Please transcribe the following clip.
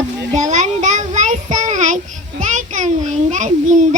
The one the voice so high, they come and in.